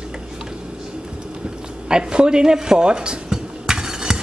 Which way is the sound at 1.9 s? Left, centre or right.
Right.